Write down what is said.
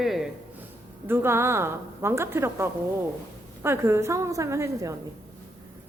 누가 망가뜨렸다고. 빨리 그 상황 설명해 주세요, 언니.